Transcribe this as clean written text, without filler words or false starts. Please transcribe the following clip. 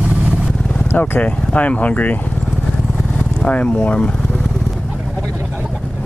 Okay, I am hungry. I am warm.